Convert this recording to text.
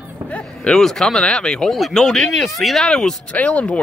It was coming at me. Holy, no, didn't you see that? It was tailing toward.